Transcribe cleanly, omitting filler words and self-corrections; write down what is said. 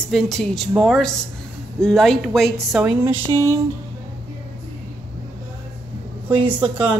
Vintage Morse lightweight sewing machine. Please look on.